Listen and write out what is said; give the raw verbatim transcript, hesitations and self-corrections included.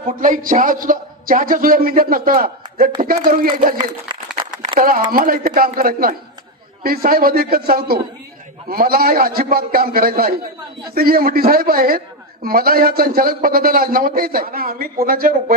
कुठलाही चहा सुद्धा, चहाच्या सुद्धा मिळत नसताना जर टीका करून घ्यायची असेल तर आम्हाला इथे काम करायचं नाही. मी साहेब अधिकच सांगतो, मला अजिबात काम करायचं नाही. इथे एमडी साहेब आहेत, मला ह्या संचालक पदाचा राजीनामा द्यायचा आहे. आणि आम्ही कोणाच्या रुपये.